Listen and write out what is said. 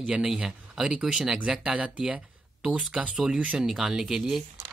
या नहीं है। अगर इक्वेशन एग्जैक्ट आ जाती है तो उसका सॉल्यूशन निकालने के लिए।